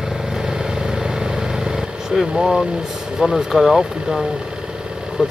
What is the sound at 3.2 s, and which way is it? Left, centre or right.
Speech, centre.